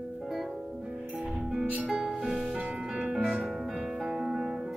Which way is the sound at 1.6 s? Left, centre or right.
Right.